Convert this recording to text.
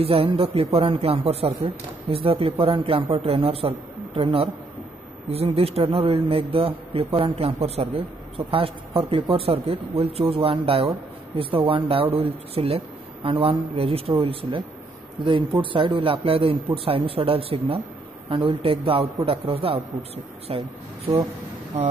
Design the clipper and clamper circuit. This is the clipper and clamper trainer. Using this trainer we will make the clipper and clamper circuit. So first for clipper circuit we will choose one diode. This is the one diode we will select and one resistor we will select. The input side we will apply the input sinusoidal signal and we will take the output across the output side. So